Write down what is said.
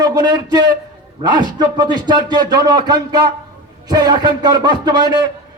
জনগণের যে রাষ্ট্র প্রতিষ্ঠার যে জন আকাঙ্ক্ষা, সেই আকাঙ্ক্ষার বাস্তবায়নে।